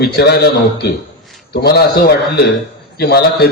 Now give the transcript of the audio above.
विचारायला नव्हतं. तुम्हाला असं वाटलं की मला कधी.